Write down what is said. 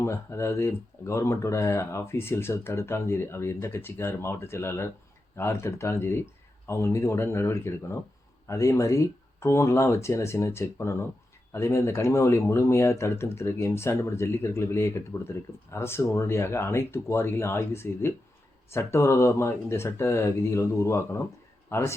அதாவது கவர்மெண்ட்டோட ஆஃபீஸியல்ஸை தடுத்தாலும் சரி, அவர் எந்த கட்சிக்கார், மாவட்ட செயலாளர் யார் தடுத்தாலும் சரி, அவங்க மீது உடனே நடவடிக்கை எடுக்கணும். அதே மாதிரி ட்ரோன்லாம் வச்சு என்ன செய்யணும், செக் பண்ணணும். அதேமாதிரி இந்த கனிம வழியை முழுமையாக தடுத்து நிறுத்துறதுக்கு, எம்சாண்டு மற்றும் ஜல்லிக்கற்களை விலையை கட்டுப்படுத்துறதுக்கு அரசு உடனடியாக அனைத்து குவாரிகளையும் ஆய்வு செய்து சட்டவிரோதமாக இந்த சட்ட விதிகளை வந்து உருவாக்கணும். அரசு.